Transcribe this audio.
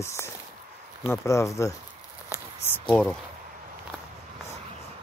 Naprawdę sporo.